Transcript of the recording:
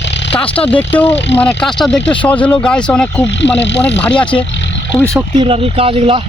কাজটা দেখতেও মানে কাজটা দেখতে সহজ হলেও গাইস অনেক খুব মানে অনেক ভারী আছে, খুবই শক্তির আর কি কাজ এগুলা।